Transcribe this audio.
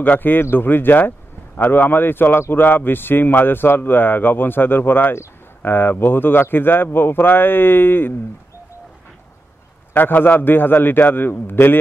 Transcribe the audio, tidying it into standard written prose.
গাখীৰ ধুবুৰীত যায় আৰু আমাৰ এই চলাকুৰা, বিচিং, মাজেশ্বৰ গাঁও পঞ্চায়তৰ পৰাই বহুতো গাখীৰ যায়। প্ৰায় 1000-2000 লিটাৰ ডেইলি।